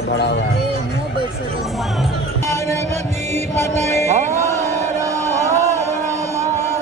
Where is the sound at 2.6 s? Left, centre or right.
Right.